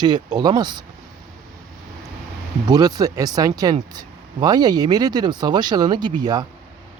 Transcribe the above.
Şey olamaz. Burası Esenkent. Var ya, yemin ederim savaş alanı gibi ya.